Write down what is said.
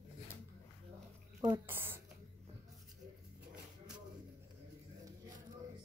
Oops.